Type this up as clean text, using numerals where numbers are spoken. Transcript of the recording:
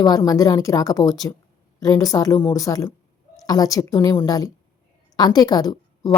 వారు మందిరానికి రాకపోవచ్చు. 2 సార్లు 3 సార్లు అలా చెప్తూనే ఉండాలి. అంతేకాదు.